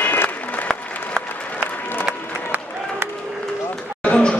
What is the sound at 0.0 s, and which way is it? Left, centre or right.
Applause, left.